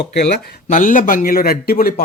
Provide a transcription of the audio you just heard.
ഒക്കെയുള്ള നല്ല ഭംഗിയുള്ള ഒരു അടിപൊളി.